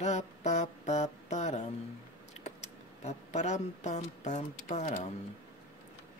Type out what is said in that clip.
빠빠빠빠람 빠빠람 빰빰빠람.